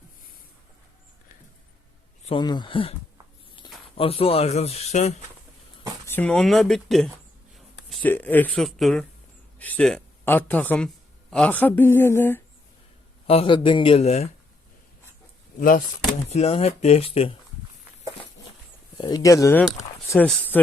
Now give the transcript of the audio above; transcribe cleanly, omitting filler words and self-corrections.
Sonra asıl arkadaşlar, şimdi onlar bitti. İşte egzozdur, işte alt takım, arka bilyeler, arka dengele, lastikler filan hep değişti. Gelelim ses.